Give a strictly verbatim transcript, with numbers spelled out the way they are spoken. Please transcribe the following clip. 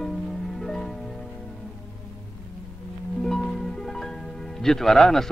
Детвора на